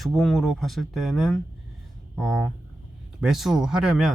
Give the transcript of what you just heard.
주봉으로 봤을 때는 매수하려면